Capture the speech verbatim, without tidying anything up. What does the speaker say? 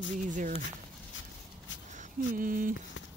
These are, hmm.